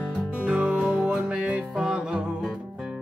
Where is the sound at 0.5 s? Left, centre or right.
Centre.